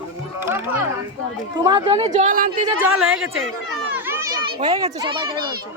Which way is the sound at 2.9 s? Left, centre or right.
Right.